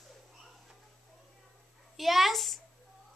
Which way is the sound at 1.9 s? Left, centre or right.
Centre.